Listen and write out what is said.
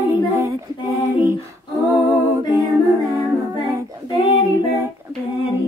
Black Betty, oh Bama Lama, Black Betty, Black Betty.